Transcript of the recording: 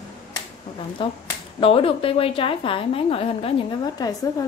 Hoạt động tốt. Đổi được tay quay trái phải, máy ngoại hình có những cái vết trầy xước.